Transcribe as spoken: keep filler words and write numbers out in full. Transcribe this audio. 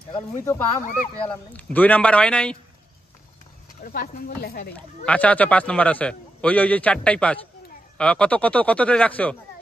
এখন মুই তো পাম ওটা পেলাম নাই। দুই নাম্বার হয় নাই। পাঁচ নম্বর লেখা রে। আচ্ছা আচ্ছা, পাঁচ নম্বর আছে। ওই ওই যে চারটাই পাঁচ। কত কত কততে রাখছো?